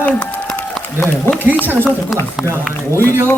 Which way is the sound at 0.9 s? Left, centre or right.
Left.